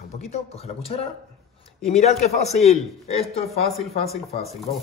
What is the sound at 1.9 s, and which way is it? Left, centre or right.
A man's voice, left.